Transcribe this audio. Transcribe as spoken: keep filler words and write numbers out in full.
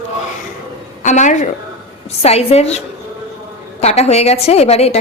আমার সাইজের কাটা হয়ে গেছে। এবারে এটা।